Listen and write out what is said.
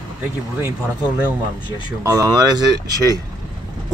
Peki burada İmparator Leon varmış, yaşıyormuş. Adamlar hepsi şey.